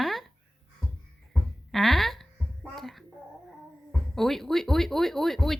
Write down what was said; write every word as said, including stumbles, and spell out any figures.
อะ อุ้ยอุ้ยอุ้ยอุ้ยอุ้ยอุ้ย.